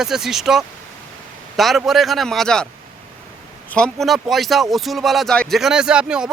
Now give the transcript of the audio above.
সৃষ্ট। তারপরে এখানে মাজার, সম্পূর্ণ পয়সা ওসুলওয়ালা যায়, যেখানে এসে আপনি।